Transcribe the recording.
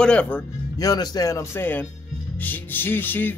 Whatever. You understand what I'm saying? She.